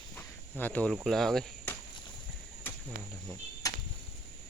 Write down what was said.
Natulog ko lang eh.